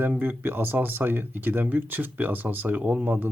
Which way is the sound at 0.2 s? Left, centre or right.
Right.